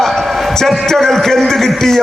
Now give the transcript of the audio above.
ചെറ്റകൾക്ക് എന്ത് കിട്ടി?